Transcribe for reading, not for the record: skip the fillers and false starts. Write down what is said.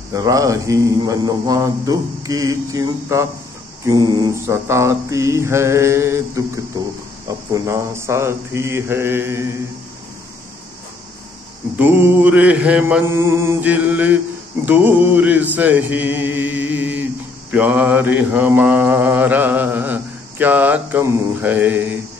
राही मनवा दुख की चिंता क्यों सताती है, दुख तो अपना साथी है। दूर है मंजिल दूर सही, प्यार हमारा क्या कम है।